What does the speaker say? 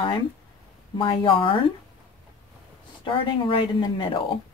My yarn, starting right in the middle.